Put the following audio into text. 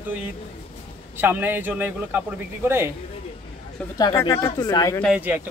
তো ঈদ সামনে, এই জন্য এগুলো কাপড় বিক্রি করে শুধু টাকা বের করতেছে। টাকাটা তুলে নেবেন। আরেকটা এই যে একটা।